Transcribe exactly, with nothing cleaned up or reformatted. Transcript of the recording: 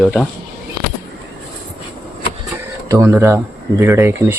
ভিডিওটা। তো বন্ধুরা, ভিডিওটা এখানে।